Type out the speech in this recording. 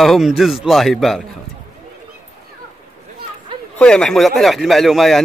هم جز الله يبارك. خويا محمود اعطينا واحد المعلومة يعني.